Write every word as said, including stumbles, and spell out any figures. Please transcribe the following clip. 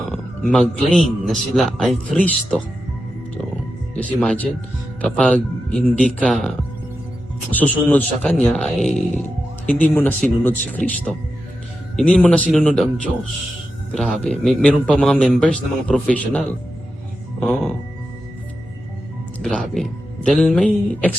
Mag-claim na sila ay Kristo. So, just imagine, kapag hindi ka susunod sa Kanya ay hindi mo na sinunod si Kristo. Hindi mo na sinunod ang Diyos. Grabe. May, meron pa mga members na mga professional. Oh. Grabe. Dahil may